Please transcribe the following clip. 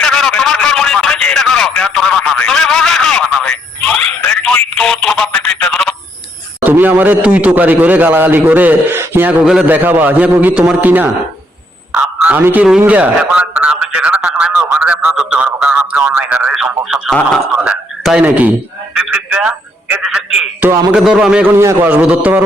করো, তোমার কর্ম নিয়ে তুমি চিন্তা করো, তুমি ভুল রাখো। তুই তো তোর বাপ বিপ্লব। তুমি আমারে তুই তোকারি করে গালাগালি করে হিয়াকো গেলে দেখাবা, হিয়াকো কি তোমার কিনা? আমি কি রোহিঙ্গা? এখন লাগবে না, আপনি যেখানে থাকেন আমি ওখানে আপনার ধরতে পারবো, কারণ আপনি অন্যায় কারণে সম্ভব সব সময় সমর্থন দেন। তাই নাকি? বিপ্লব এদেশের কি? তো আমাকে ধরো, আমি এখন হিয়াকো আসবো, ধরতে পারবো?